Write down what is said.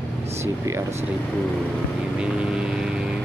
CBR 1000 ini.